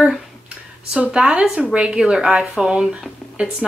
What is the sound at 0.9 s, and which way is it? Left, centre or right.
A woman's voice, right.